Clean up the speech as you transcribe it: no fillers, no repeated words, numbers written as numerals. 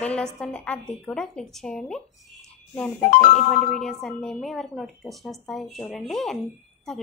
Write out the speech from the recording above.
Bell వస్తుంది, అది కూడా క్లిక్ చేయండి. నేను పెట్టే ఇటువంటి వీడియోస్ అన్నీ మీ వరకు నోటిఫికేషన్ వస్తాయి. చూడండి ఎంత.